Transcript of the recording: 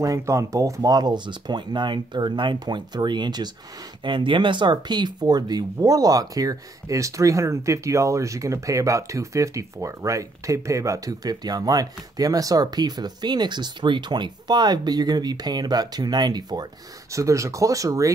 Length on both models is 0.9 or 9.3 inches, and the MSRP for the Warlock here is $350. You're going to pay about $250 for it, right? Pay about $250 online. The MSRP for the Phoenix is $325, but you're going to be paying about $290 for it. So there's a closer ratio.